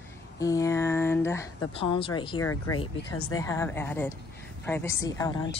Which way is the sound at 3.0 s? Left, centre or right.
Left.